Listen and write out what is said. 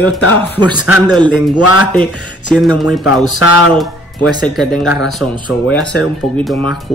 Yo estaba forzando el lenguaje, siendo muy pausado. Puede ser que tengas razón. So voy a ser un poquito más.